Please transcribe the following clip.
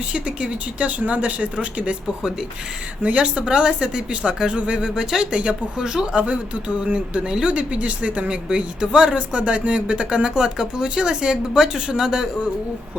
Душі таке відчуття, що треба ще трошки десь походити. Ну я ж собралася та й пішла. Кажу: "Ви вибачайте, я похожу, а ви тут". До неї люди підійшли, там якби їй товар розкладати, ну якби така накладка вийшла, я якби бачу, що треба.